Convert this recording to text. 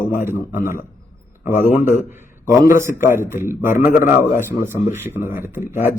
ആവുമായിരുന്നു എന്നുള്ളത്. അപ്പോൾ അതുകൊണ്ട് കോൺഗ്രസ് ഇക്കാര്യത്തിൽ ഭരണഘടനാ അവകാശങ്ങളെ സംരക്ഷിക്കുന്ന കാര്യത്തിൽ, രാജ്യ